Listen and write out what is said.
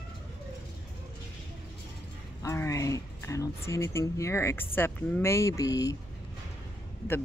All right, I don't see anything here except maybe the